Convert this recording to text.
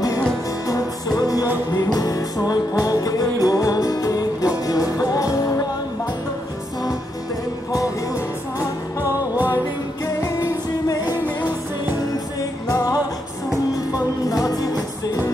秒，不想一秒，再破紀錄的一秒，港灣猛得山頂破曉，摘下懷念，記住美妙，升職那身份那招。